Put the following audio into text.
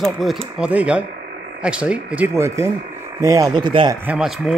Not working. Oh, there you go. Actually, it did work then. Now, look at that. How much more.